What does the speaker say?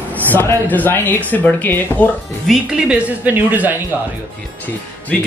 सारा डिजाइन एक से बढ़ के एक, और वीकली बेसिस पे न्यू डिजाइनिंग आ रही होती है।